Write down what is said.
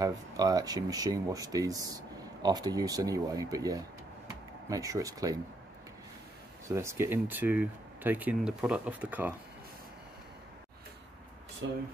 I actually machine wash these after use anyway, but yeah, make sure it's clean. So let's get into taking the product off the car. So